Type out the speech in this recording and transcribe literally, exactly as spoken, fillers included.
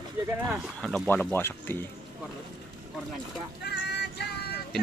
Leba-leba sakti.